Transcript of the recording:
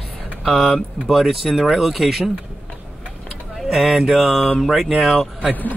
But it's in the right location. And right now, I